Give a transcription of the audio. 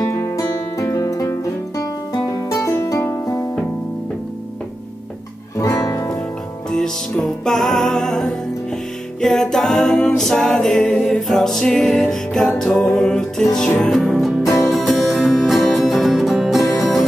Diskóbar ég dansaði frá cirka 12 til 7.